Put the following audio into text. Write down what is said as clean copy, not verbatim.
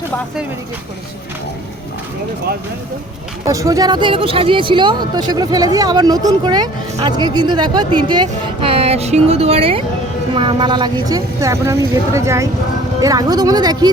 বাসের ব্যারিকেড করেছে। তো সোজা রথে এরকম সাজিয়েছিল, তো সেগুলো ফেলে দিয়ে আবার নতুন করে আজকে কিন্তু দেখো তিনটে সিংহদুয়ারে মালা লাগিয়েছে। তো এখন আমি ভেতরে যাই, এর আগেও তোমাদের দেখিয়ে।